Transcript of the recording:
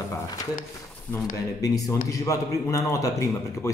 Parte. Non bene, benissimo, ho anticipato una nota prima perché poi.